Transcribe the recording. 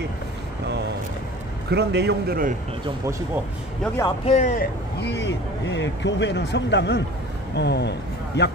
그런 내용들을 좀 보시고, 여기 앞에 이 교회는 성당은 약